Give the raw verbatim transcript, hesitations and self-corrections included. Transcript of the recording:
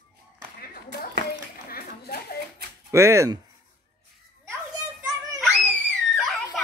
Quên.